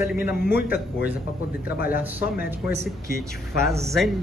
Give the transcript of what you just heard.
Elimina muita coisa para poder trabalhar somente com esse kit fazendo.